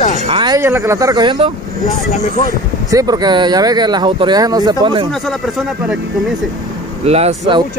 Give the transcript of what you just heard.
Ah, ella es la que la está recogiendo. La mejor. Sí, porque ya ve que las autoridades no se ponen. Una sola persona para que comience.